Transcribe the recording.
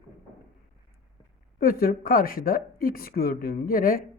Götürüp karşıda x gördüğüm yere.